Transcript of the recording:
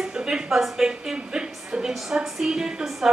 With perspective which succeeded to